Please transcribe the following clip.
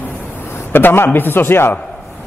Pertama, bisnis sosial.